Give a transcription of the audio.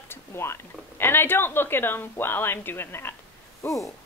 One. And I don't look at them while I'm doing that. Ooh.